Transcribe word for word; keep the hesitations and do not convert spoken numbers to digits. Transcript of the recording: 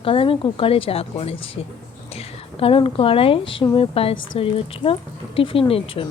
কারণ আমি কুকারে চা করেছি, কারণ কড়াইয়ে সিমের পায়েস তৈরি হচ্ছিলো টিফিনের জন্য।